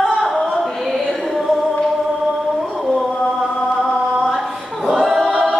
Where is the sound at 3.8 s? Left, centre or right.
Centre.